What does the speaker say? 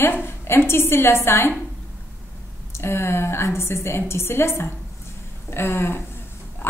Empty sella sign, and this is the empty sella sign.